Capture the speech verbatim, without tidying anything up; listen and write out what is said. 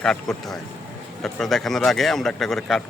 কাট করতে হয়। ডক্টর দেখানোর আগে আমরা একটা করে কাট।